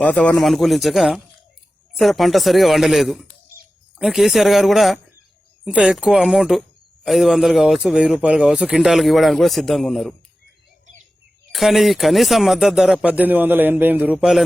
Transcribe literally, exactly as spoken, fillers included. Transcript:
వాతావరణం అనుకూలించక సరే పంట సరిగా వండలేదు. కేసీఆర్ గారు కూడా ఇంత ఎక్కువ అమౌంట్ ఐదు వందలు కావచ్చు, వెయ్యి రూపాయలు కావచ్చు, క్వింటాలకు ఇవ్వడానికి కూడా సిద్ధంగా ఉన్నారు. కానీ ఈ కనీస మద్దతు ధర పద్దెనిమిది వందల ఎనభై ఎనిమిది రూపాయలు.